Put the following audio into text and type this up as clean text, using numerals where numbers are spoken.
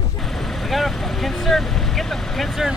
We got a concern. Get the concern.